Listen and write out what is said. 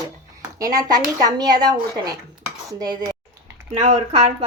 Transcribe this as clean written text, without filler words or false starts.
ஏன்னா தண்ணி கம்மியாக தான் ஊற்றினேன். இந்த இது நான் ஒரு கால்.